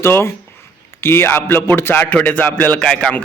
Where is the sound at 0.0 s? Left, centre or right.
Left.